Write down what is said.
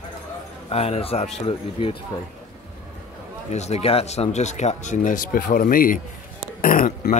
And it's absolutely beautiful. Here's the ghats. I'm just catching this before me.